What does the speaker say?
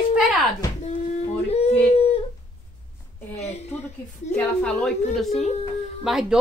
Esperado, porque tudo que ela falou e tudo assim, mas